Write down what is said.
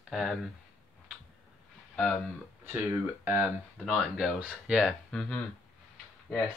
To the Nightingales. Yeah. Yeah.